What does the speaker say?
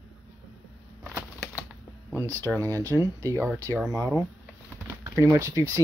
One Stirling engine, the RTR model. Pretty much if you've seen